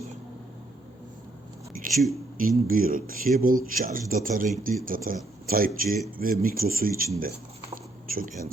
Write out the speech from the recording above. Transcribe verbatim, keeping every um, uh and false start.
iki in bir cable, charge data, renkli data, Type C ve mikrosu içinde. Çok.